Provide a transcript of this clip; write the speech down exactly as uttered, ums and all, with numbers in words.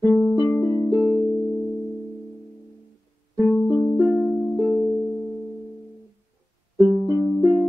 (no speech)